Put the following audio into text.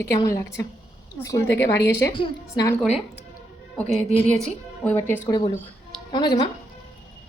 কেমন লাগছে? স্কুল থেকে বাড়ি এসে স্নান করে ওকে দিয়ে দিয়েছি, ও এবার টেস্ট করে বলুক কেমন হয়েছে মা।